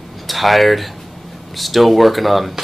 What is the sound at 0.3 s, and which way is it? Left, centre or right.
Speech, centre.